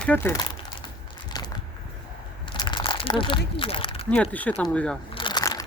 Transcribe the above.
Що ти? Ти взяв? Ні, ти ще там взяв.